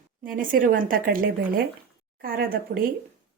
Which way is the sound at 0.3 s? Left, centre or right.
Right.